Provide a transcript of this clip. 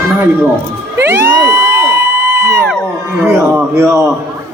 หน้ายังหล่อ ไม่ใช่ เหงื่อออก เหงื่อออกเหงื่อออก。